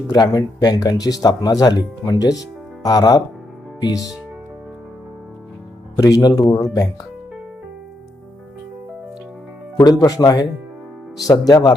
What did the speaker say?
ग्रामीण बँकांची स्थापना झाली, म्हणजेच RRBs, regional rural bank. पुढील प्रश्न आहे, सध्या भारतात.